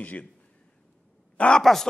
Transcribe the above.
Ah, pastor,